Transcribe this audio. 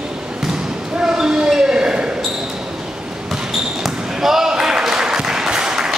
Hell yeah!